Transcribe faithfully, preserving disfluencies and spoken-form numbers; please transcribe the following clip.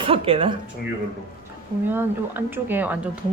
다섯 개나. 네, 종류별로. 보면 요 안쪽에 완전 동.